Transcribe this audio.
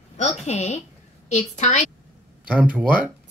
Okay. It's time. Time to what?